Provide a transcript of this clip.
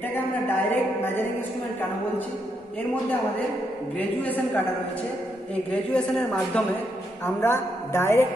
এটাকে আমরা direct measuring instrument কেন বলছি? এর মধ্যে আমাদের গ্র্যাজুয়েশন কাটা রয়েছে। এই গ্র্যাজুয়েশনের মাধ্যমে আমরা ডাইরেক্ট।